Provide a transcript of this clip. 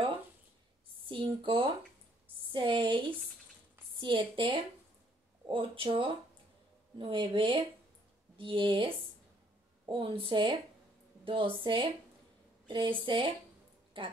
5, 6, 7, 8, 9, 10, 11, 12, 13,